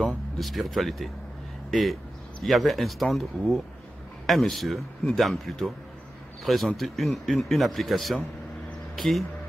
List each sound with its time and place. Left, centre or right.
0.0 s speech: centre